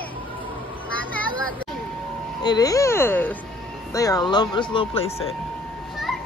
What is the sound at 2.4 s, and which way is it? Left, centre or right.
Speech, centre.